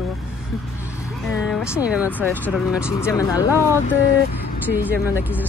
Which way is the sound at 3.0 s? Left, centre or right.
Centre.